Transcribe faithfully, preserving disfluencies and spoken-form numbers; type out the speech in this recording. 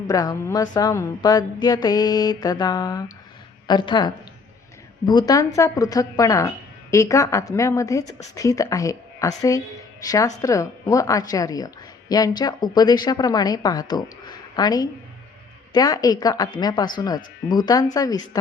ब्रह्म संपद्यते तदा. अर्थात भूतांचा पृथकपणा एका आत्म्यामध्येच स्थित आहे असे शास्त्र व आचार्य यांच्या उपदेशाप्रमाणे पाहतो आणि त्या एका आत्म्यापासूनच भूतांचा विस्तार.